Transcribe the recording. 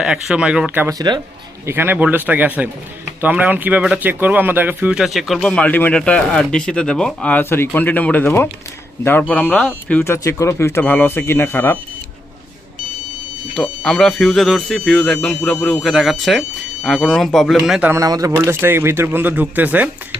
100 microfarad capacitor, এখানে ভোল্টেজটা গেছে। তো আমরা এখন কীভাবে এটা চেক করবো? আমাদের আগে ফিউজটা চেক করবো, মাল্টিমিটারটা ডিসিতে দেবো, আর সরি কন্টিনিউ মোডে দেবো। দেওয়ার পর আমরা ফিউজটা চেক করবো, ফিউজটা ভালো আছে কি না খারাপ। তো আমরা ফিউজে ধরছি, ফিউজ একদম পুরোপুরি ওকে দেখাচ্ছে, কোনো রকম প্রবলেম নেই। তার মানে আমাদের ভোল্টেজটা এই ভিতর পর্যন্ত ঢুকতেছে।